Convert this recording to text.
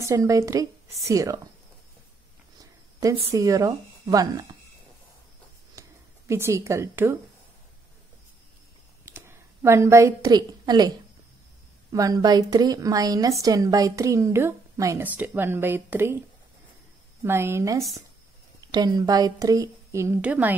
10 by 3 0, then 0 1, which equal to 1 by 3 അല്ലേ? 1 by 3 minus 10 by 3 into minus 2, 1 by 3 minus 10 by 3 into.